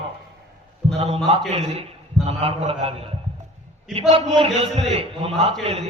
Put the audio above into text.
ನಾನು ಒಂದು ಮಾತು ಕೇಳಿದ್ರಿ, ನಾನು ಮಾಡ್ಕೊಡಕ್ಕಾಗಲಿಲ್ಲ. 23 ಗೆಲ್ಸಿದ್ರಿ, ಒಂದು ಮಾತು ಕೇಳಿದ್ರಿ.